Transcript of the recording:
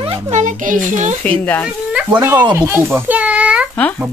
Melk ijsje. Geen dank. Wanneer gaan we een boek kopen? Huh?